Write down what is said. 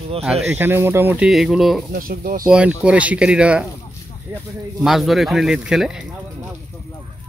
আর এখানে মোটামুটি এগুলো পয়েন্ট করে শিকারীরা মাছ ধরে এখানে লেদ খেলে।